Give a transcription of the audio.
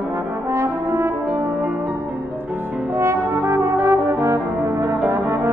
(no speech)